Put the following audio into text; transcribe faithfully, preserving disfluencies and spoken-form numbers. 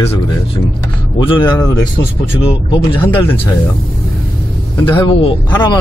그래서 그래요. 지금 오전에 하나도 렉스턴 스포츠도 뽑은 지 한 달 된 차예요. 근데 해보고 하나만.